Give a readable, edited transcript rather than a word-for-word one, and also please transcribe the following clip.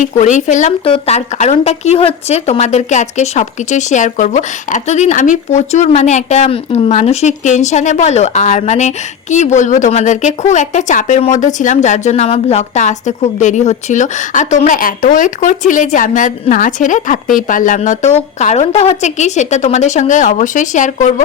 করেই ফেললাম। তো তার কারণটা কি হচ্ছে তোমাদেরকে আজকে সব কিছু শেয়ার করব। এতদিন আমি প্রচুর মানে একটা মানসিক টেনশানে বলো আর মানে কি বলবো তোমাদেরকে, খুব একটা চাপের মধ্যে ছিলাম, যার জন্য আমার ব্লগটা আসতে খুব দেরি হচ্ছিল। আর তোমরা এত ওয়েট করছিলে যে আমি আর না ছেড়ে থাকতেই পারলাম না। তো কারণটা হচ্ছে কি সেটা তোমাদের সঙ্গে অবশ্যই শেয়ার করব।